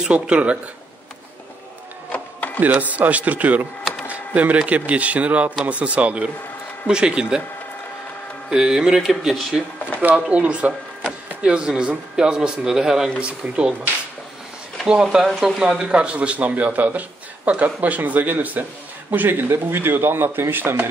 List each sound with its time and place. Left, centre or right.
0.0 s speech: centre
2.1 s printer: left
2.6 s speech: right
8.5 s speech: centre
10.3 s speech: centre
14.9 s speech: centre; by 20.9 s right